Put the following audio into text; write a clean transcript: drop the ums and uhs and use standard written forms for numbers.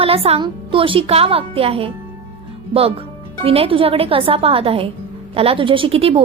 मला सांग, तू अशी का वागते आहे? बघ, विनय तुझ्याकडे कसा पाहत आहे. त्याला तुझ्याशी किती.